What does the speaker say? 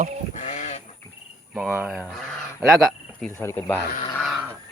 Mga alaga dito sa likod bahay.